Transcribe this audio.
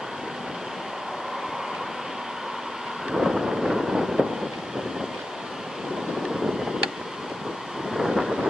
(no speech)